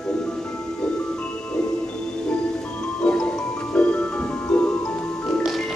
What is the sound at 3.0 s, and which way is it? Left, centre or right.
Music, centre.